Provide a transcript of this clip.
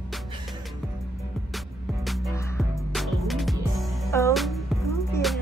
Oh yeah. Oh yeah.